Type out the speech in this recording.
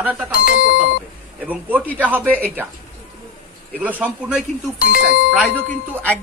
অর্ডারটা কনফার্ম করতে হবে। এবং কোটিটা হবে এটা, এগুলো সম্পূর্ণই কিন্তু ফ্রি সাইজ, প্রাইসও কিন্তু।